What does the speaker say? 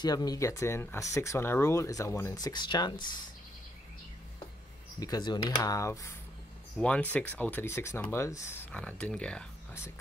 Of me getting a 6 when I roll is a 1 in 6 chance, because you only have 1 6 out of the 6 numbers, and I didn't get a 6.